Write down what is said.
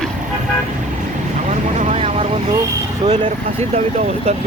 আমার মনে হয় আমার বন্ধু সোহেলের ফাঁসির দাবিতে অবস্থান।